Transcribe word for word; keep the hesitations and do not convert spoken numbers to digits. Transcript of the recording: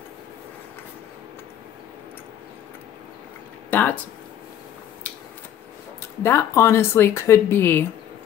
That's, that honestly could be